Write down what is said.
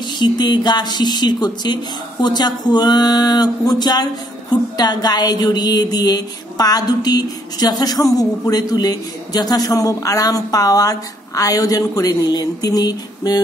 শীতে গা শিরশির করছে। কোঁচার খুঁটটা গায়ে জড়িয়ে দিয়ে পা দুটি যথাসম্ভব উপরে তুলে যথাসম্ভব আরাম পাওয়ার আয়োজন করে নিলেন। তিনি।